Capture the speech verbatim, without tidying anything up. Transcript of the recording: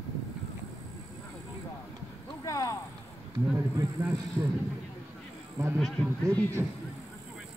Numer piętnaście Mariusz Pinkiewicz.